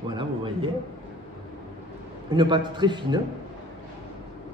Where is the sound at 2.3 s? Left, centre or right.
Centre.